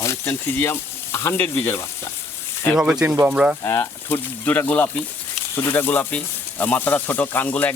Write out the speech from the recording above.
Holstein Friesian 100 বীজের বাচ্চা। কিভাবে চিনবো আমরা? ঠোঁট দুটা গোলাপি, ঠোঁট দুটা গোলাপি, মাথাটা ছোট, কানগুলো।